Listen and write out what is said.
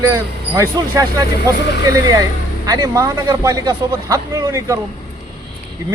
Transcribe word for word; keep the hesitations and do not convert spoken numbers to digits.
महसूल शासनाची फसवणूक केलेली आहे आणि महानगरपालिकासोबत हात मिळवणी करून.